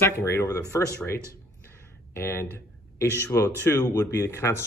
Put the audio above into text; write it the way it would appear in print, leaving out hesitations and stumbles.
Second rate over the first rate, and H2O2 would be the concentration.